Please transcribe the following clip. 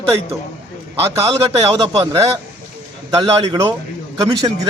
ಇತ್ತು. ಆ ಕಾಲಘಟ್ಟ ಯಾವುದಪ್ಪ ಅಂದರೆ ದಳ್ಳಾಳಿಗಳು, ಕಮಿಷನ್.